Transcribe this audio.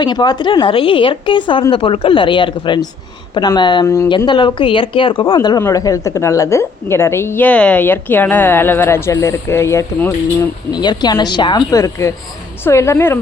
இங்கே பார்த்துட்டா நிறைய இயற்கை சார்ந்த பொருட்கள் நிறையா இருக்குது ஃப்ரெண்ட்ஸ். இப்போ நம்ம எந்த அளவுக்கு இயற்கையாக இருக்கோமோ அந்தளவு நம்மளோட ஹெல்த்துக்கு நல்லது. இங்கே நிறைய இயற்கையான aloe vera gel இருக்குது, இயற்கையான ஷாம்பு இருக்குது. ஸோ எல்லாமே ரொம்ப.